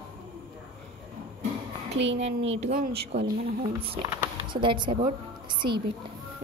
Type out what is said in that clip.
Clean and నీట్గా ఉంచుకోవాలి మన హోమ్స్ని. So that's about CBIT.